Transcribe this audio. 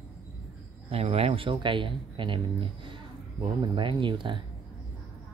Đây mình bán một số cây á. Cây này mình bữa mình bán nhiêu ta?